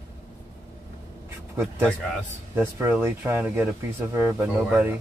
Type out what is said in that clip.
With Like us. Desperately trying to get a piece of her, but nobody.